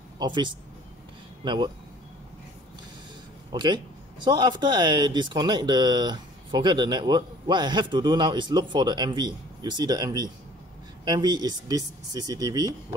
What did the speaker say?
Office network. Okay, so after I disconnect the forget the network, what I have to do now is look for the MV. You see the MV. MV is this CCTV.